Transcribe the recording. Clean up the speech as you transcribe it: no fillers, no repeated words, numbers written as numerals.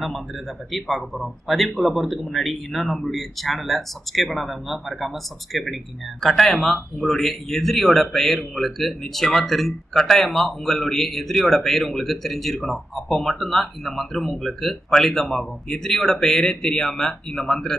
மந்திரத்தை பத்தி பார்க்க போறோம். பதிவுக்குள்ள போறதுக்கு முன்னாடி இன்னும் நம்மளுடைய சேனலை சப்ஸ்கிரைப் பண்ணாதவங்க மறக்காம சப்ஸ்கிரைப் பண்ணிக்கோங்க. கட்டாயமா உங்களுடைய எதிரியோட பெயர் உங்களுக்கு நிச்சயமா கட்டாயமா உங்களுடைய எதிரியோட பெயர் உங்களுக்கு தெரிஞ்சிருக்கணும். அப்போ மட்டும்தான் இந்த மந்திரம் உங்களுக்கு பலிதமாகும். எதிரியோட பெயரே தெரியாம இந்த மந்திரத்தை